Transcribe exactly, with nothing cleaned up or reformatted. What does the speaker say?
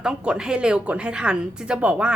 ต้องกดให้เร็วกดให้ทันจีจะบอกว่า